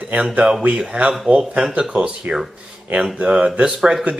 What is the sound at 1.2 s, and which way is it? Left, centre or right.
Speech, right.